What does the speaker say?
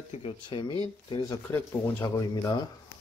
교체 및 대리석 크랙 복원 작업입니다.